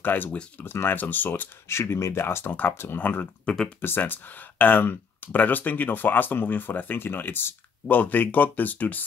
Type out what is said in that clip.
Guys with knives and swords should be made the Arsenal captain 100%. But I just think, you know, for Arsenal moving forward, I think, you know, it's, well, they got this dude.